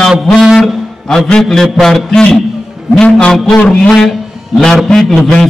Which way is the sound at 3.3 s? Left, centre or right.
Centre.